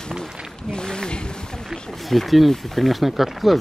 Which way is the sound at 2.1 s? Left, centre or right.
Centre.